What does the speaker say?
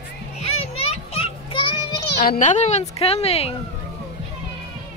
Another one's coming.